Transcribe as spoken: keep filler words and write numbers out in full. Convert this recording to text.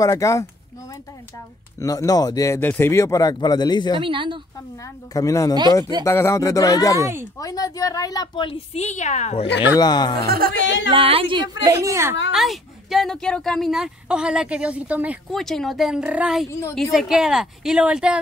Para acá? noventa centavos. No, no, de, del Ceibillo para, para las Delicias. Caminando. Caminando. Caminando. Entonces eh, está gastando tres dólares diarios. Hoy nos dio ray la policía. Cuela. La Angie venía. Ay, ya no quiero caminar. Ojalá que Diosito me escuche y nos den ray. Y, y se queda. Y lo voltea.